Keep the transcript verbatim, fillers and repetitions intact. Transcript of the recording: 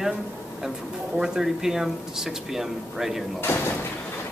M and from four thirty p m to six p m right here in the library.